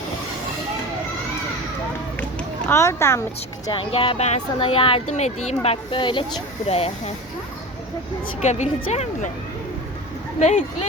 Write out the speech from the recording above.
Oradan mı çıkacaksın? Gel ben sana yardım edeyim. Bak böyle çık buraya. Heh. Çıkabilecek mi? Bekle.